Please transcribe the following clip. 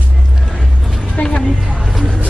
Thank you.